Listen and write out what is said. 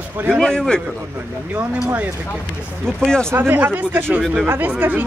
Він має виконати. В нього немає таких листів. Тут пояснень не може бути, що він не виконує. Він